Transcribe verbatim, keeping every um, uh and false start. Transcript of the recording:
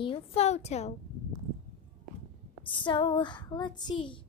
New photo. So let's see.